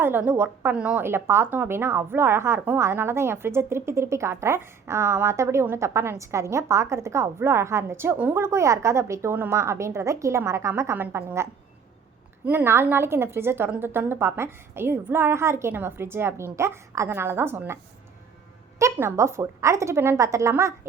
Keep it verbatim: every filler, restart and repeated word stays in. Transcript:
அதில் வந்து ஒர்க் பண்ணோம் இல்லை பார்த்தோம் அப்படின்னா அவ்வளோ அழகாக இருக்கும். அதனால தான் என் ஃப்ரிட்ஜை திருப்பி திருப்பி காட்டுறேன். மற்றபடி ஒன்றும் தப்பாக நினச்சிக்காதீங்க. பார்க்குறதுக்கு அவ்வளோ அழகாக இருந்துச்சு. உங்களுக்கும் யாருக்காவது அப்படி தோணுமா அப்படின்றத கீழே மறக்காமல் கமெண்ட் பண்ணுங்கள். இன்னும் நாலு நாளைக்கு இந்த ஃப்ரிட்ஜை திறந்து திறந்து பார்ப்பேன், ஐயோ இவ்வளோ அழகாக இருக்கே நம்ம ஃப்ரிட்ஜு அப்படின்ட்டு. அதனால தான் சொன்னேன். Tip number four. அடுத்த டிப் என்னென்னு பார்த்துடலாமா?